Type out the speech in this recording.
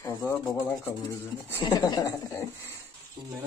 O da babadan kalma üzerine. Şimdi.